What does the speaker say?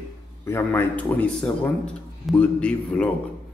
We have my 27th birthday vlog.